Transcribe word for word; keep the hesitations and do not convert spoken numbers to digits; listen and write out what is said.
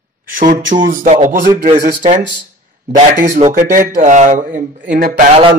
should choose the opposite resistance that is located uh, in, in a parallel.